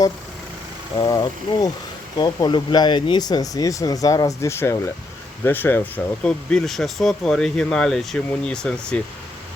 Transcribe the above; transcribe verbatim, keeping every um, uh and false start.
Е, ну, хто полюбляє Nissens, Nissens зараз дешевле, дешевше. Отут більше сот в оригіналі, чим у Нісенсі.